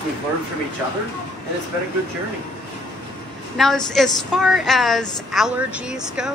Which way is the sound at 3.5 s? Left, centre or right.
Centre.